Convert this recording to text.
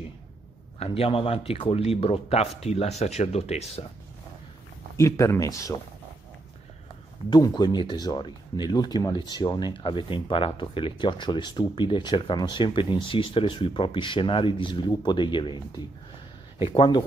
Andiamo avanti col libro Tafti la sacerdotessa. Il permesso. Dunque, miei tesori, nell'ultima lezione avete imparato che le chiocciole stupide cercano sempre di insistere sui propri scenari di sviluppo degli eventi. E quando